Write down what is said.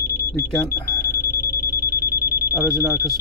Dükkan aracın arkasında.